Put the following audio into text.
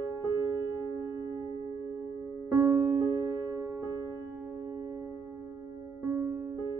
(no speech)